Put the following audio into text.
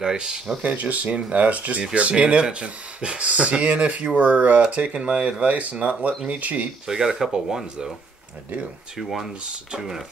Dice. Okay, just seeing. I was just See if you're paying attention. Seeing if you were taking my advice and not letting me cheat. So you got a couple ones though. I do. 2 ones, 2 and a